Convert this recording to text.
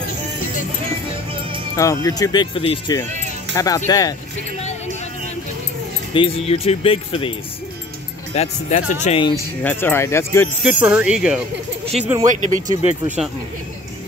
Oh, you're too big for these two. How about that? These, you're too big for these. That's a change. That's all right. That's good. It's good for her ego. She's been waiting to be too big for something.